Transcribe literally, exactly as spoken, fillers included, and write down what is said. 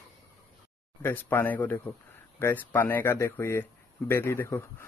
Guys पाने को देखो, गाइस पाने का देखो, ये बेली देखो।